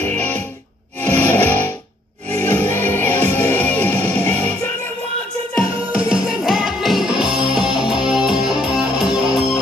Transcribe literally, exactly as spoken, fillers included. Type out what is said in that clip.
Anytime you want to know, you can have me.